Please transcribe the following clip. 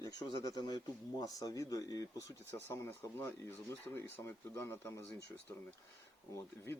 Якщо ви зайдете на YouTube, маса відео, і по суті це саме нескладна і з одної сторони, і саме відповідальна тема з іншої сторони. От. Відео.